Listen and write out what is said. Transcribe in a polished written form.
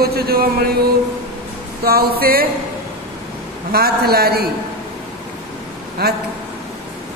ઓછું જોવા મળ્યું? તો આવશે હાથ લારી. હાથ.